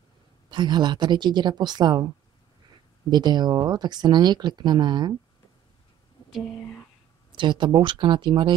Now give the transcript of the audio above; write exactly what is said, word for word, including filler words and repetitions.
Tak hele, tady ti děda poslal video, tak se na něj klikneme. Kde? To je ta bouřka na té.